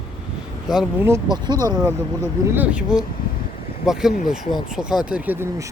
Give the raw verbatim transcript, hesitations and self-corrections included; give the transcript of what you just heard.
Yani bunu bakıyorlar herhalde burada görüyorlar ki bu bakın da şu an sokağa terk edilmiş.